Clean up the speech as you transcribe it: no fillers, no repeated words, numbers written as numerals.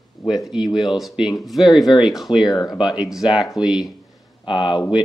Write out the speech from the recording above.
With eWheels being very, very clear about exactly